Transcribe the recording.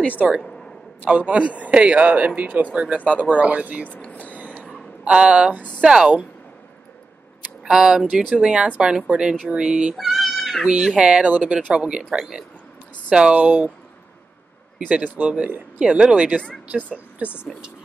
Story. I was going to say in vitro story, but that's not the word I wanted to use. So, due to Leon's spinal cord injury, we had a little bit of trouble getting pregnant. So, you said just a little bit? Yeah, literally just a smidge.